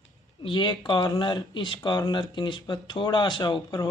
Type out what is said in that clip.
ये कॉर्नर इस कॉर्नर की निस्बत थोड़ा सा ऊपर।